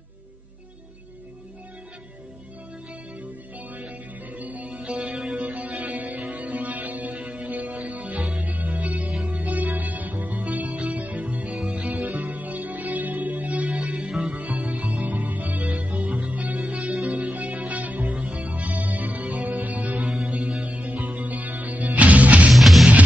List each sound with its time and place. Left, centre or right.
4.4 s music: right
4.8 s music: centre
5.4 s music: right
11.6 s music: centre
11.9 s music: right
14.0 s music: centre
14.3 s music: right
20.1 s music: centre
20.5 s music: right
22.5 s music: centre